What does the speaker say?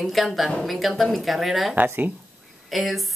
Me encanta mi carrera. ¿Ah, sí? Es